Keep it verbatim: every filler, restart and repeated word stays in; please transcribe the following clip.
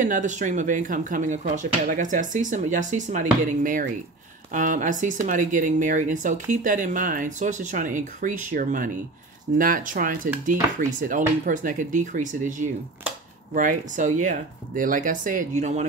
Another stream of income coming across your path. Like I said, I see some, I see somebody getting married. Um, I see somebody getting married. And so keep that in mind. Source is trying to increase your money, not trying to decrease it. Only person that could decrease it is you, right? So yeah, like I said, you don't want to.